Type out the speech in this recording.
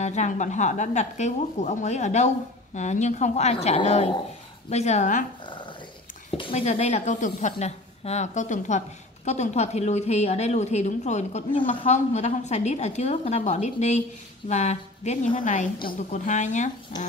Rằng bọn họ đã đặt cây bút của ông ấy ở đâu, nhưng không có ai trả lời. Bây giờ đây là câu tường thuật nè. Câu tường thuật thì lùi thì ở đây lùi thì đúng rồi, nhưng mà không, người ta không xài did ở trước, người ta bỏ did đi và viết như thế này, động từ cột 2 nhé.